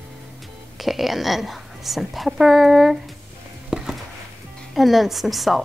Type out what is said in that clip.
Okay, and then some pepper, and then some salt.